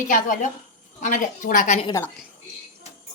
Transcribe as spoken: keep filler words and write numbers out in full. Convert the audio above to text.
വല്ലോ മണൽ ചൂടാക്കാൻ ഇടണം.